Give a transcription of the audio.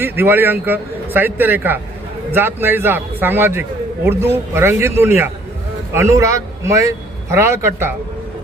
दिवाळी अंक, साहित्यरेखा, जात नाही जात सामाजिक, उर्दू रंगीन दुनिया, अनुरागमय फराळकट्टा.